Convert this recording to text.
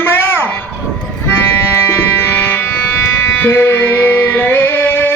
ಕೇಳೇ.